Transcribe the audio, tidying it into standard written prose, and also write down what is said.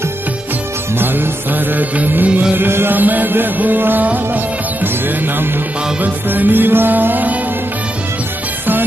මල් සරදු නුවර ළමැද හොවාලා ඉරණම් පවසනිවා.